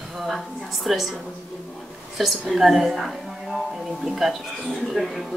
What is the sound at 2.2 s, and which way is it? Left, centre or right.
A woman's voice, centre.